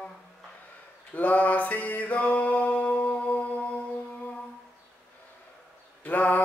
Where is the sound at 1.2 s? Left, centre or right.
Left.